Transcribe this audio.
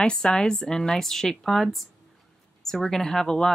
Nice size and nice shape pods. So we're going to have a lot